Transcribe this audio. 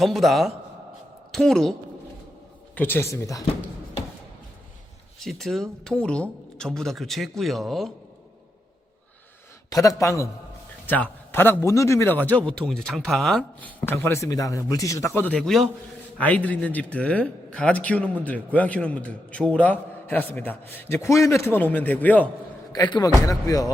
전부 다 통으로 교체했습니다. 시트 통으로 전부 다 교체했고요. 바닥 방음. 자, 바닥 모노륨이라고 하죠. 보통 이제 장판했습니다. 그냥 물티슈로 닦아도 되고요. 아이들 있는 집들, 강아지 키우는 분들, 고양이 키우는 분들 좋으라 해놨습니다. 이제 코일 매트만 오면 되고요. 깔끔하게 해놨고요.